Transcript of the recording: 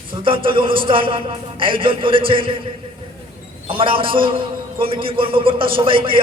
শ্রদ্ধাঞ্জলি অনুষ্ঠান আয়োজন করেছেন। আমার আমসুর কমিটি কর্মকর্তা সবাইকে।